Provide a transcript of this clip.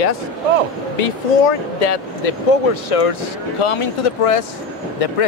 Yes. Oh. Before that the power source come into the press